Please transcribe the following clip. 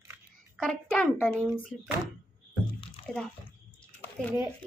കറക്റ്റാണ് കേട്ടോ name slip. ഇതാ ഇതിൽ.